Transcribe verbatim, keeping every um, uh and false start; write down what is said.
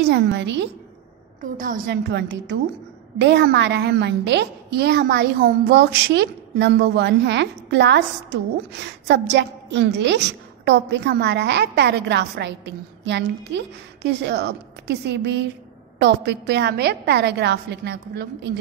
January two thousand twenty two, day हमारा है Monday. ये हमारी homework sheet number one है, class two, subject English. Topic हमारा है पैराग्राफ राइटिंग, यानी कि किस किसी भी टॉपिक पे हमें पैराग्राफ लिखना है, मतलब।